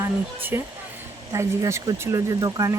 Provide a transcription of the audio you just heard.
নিচ্ছে, তাই জিজ্ঞাসা করছিল যে দোকানে।